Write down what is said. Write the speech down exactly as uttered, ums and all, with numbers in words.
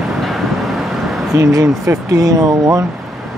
Engine fifteen oh one.